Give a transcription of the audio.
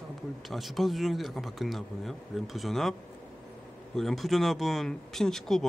4V. 아, 주파수 조정에서 약간 바뀌었나 보네요. 램프 전압. 램프 전압은 핀 19번.